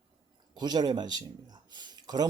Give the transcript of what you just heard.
9절의 말씀입니다. 그럼.